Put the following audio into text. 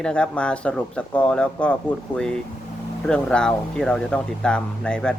นะครับมาสรุปสกอร์แล้วก็พูดคุย เรื่องราวที่เราจะต้องติดตามในแวด